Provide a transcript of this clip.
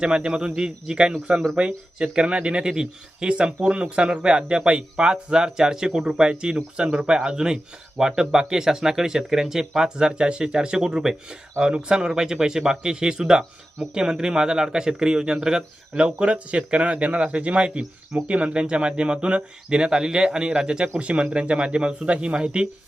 माध्यमातून ती जी काही नुकसान भरपाई शेतकऱ्यांना देण्यात येते, ही संपूर्ण नुकसान भरपाई अद्यापही 5400 कोटी रुपयाची नुकसान भरपाई अजूनही वाटप बाकी आहे. शासनाकडे शेतकऱ्यांचे 5400 कोटी रुपये नुकसान भरपाईचे पैसे बाकी, हे सुद्धा मुख्यमंत्री माझा लाडका शेतकरी योजनेअंतर्गत लवकरच शेतकऱ्यांना देणार असल्याची माहिती मुख्यमंत्र्यांच्या माध्यमातून देण्यात आलेली आहे आणि राज्याच्या कृषी मंत्र्यांच्या माध्यमातून सुद्धा ही माहिती.